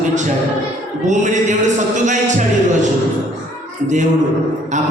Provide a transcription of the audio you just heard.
ఇచ్చాడు. భూమిని దేవుడు సొత్తుగా ఇచ్చాడు. ఈరోజు దేవుడు ఆ.